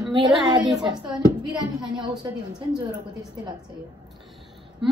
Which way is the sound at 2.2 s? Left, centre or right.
Centre.